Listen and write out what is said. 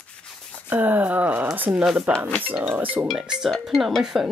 Oh, that's another band. Oh, it's all mixed up. Now my phone.